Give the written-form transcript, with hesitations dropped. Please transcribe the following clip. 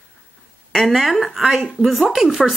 And then I was looking for